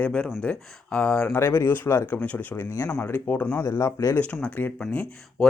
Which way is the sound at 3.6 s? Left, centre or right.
Left.